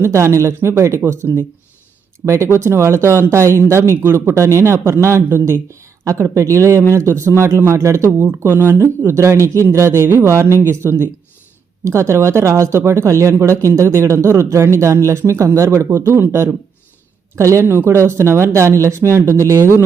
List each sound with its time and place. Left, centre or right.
0.0 s speech: right